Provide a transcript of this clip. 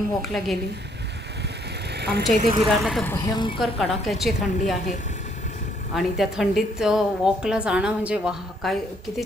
वॉकला गेली. आमच्या इथे विरारला तर भयंकर कडाक्याची थंडी आहे आणि त्या थंडीत वॉकला जाणं म्हणजे वाह, काय किती.